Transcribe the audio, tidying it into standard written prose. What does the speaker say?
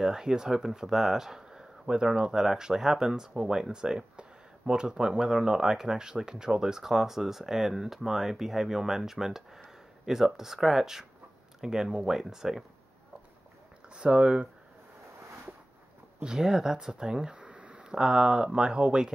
Here's hoping for that. Whether or not that actually happens, we'll wait and see. More to the point, whether or not I can actually control those classes and my behavioral management is up to scratch, again, we'll wait and see. So, yeah, that's a thing. My whole weekend.